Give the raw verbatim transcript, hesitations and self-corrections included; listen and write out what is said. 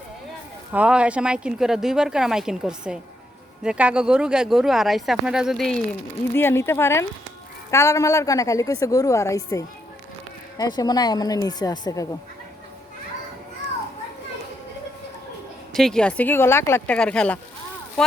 হ্যাঁ, এসে মাইকিন করে দুইবার করে মাইকিন করছে যে কাগো গরু গরু হারাইছে, আপনারা যদি ই দিয়া নিতে পারেন। কালার মালার কনে খালি কইছে গরু হারাইছে। হ্যাঁ, সে মনে হয় এমন নিচে আছে কাগো। ঠিকই আছে কি গো, লাখ লাখ টাকার খেলা।